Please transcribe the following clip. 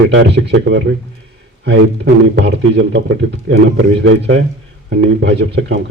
Retire शिक्षक आहेत आणि भारतीय जनता पार्टीत यांना प्रवेश द्यायचा आहे आणि भाजपचं काम.